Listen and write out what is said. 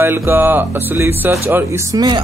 का असली सच। और इसमें